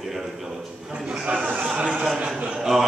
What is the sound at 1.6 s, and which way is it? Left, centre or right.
Speech, centre.